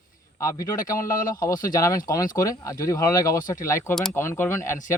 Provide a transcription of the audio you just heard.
আর ভিডিওটা কেমন লাগলো অবশ্যই জানাবেন কমেন্টস করে। আর যদি ভালো লাগে অবশ্যই একটি লাইক করবেন, কমেন্ট করবেন অ্যান্ড শেয়ার।